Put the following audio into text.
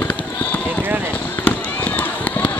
Adriane.